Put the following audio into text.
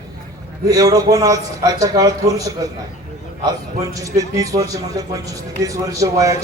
हे एवढं कोण आजच्या काळात करू शकत नाही. आज 25 ते 30 वर्ष म्हणजे 25 ते 30 वर्ष वयाच्या.